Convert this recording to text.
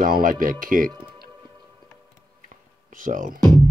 I don't like that kick. So.